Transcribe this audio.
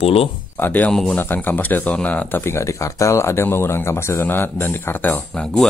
Ada yang menggunakan kampas Daytona tapi nggak di kartel, ada yang menggunakan kampas Daytona dan di kartel. Nah, gua